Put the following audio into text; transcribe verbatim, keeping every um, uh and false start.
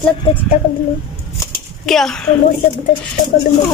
लगता है चिट्टा कर दूंगा। क्या? तो लगता है चिट्टा कर दूंगा।